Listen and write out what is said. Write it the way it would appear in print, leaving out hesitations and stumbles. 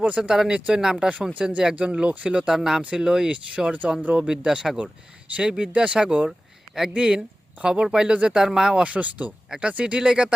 পড়ছেন তারা নিশ্চয়ই নামটা শুনছেন যে একজন লোক ছিল, তার নাম ছিল ঈশ্বরচন্দ্র বিদ্যাসাগর। সেই বিদ্যাসাগর একদিন খবর পাইল যে তার মা অসুস্থ। একটা চিঠি লেখা।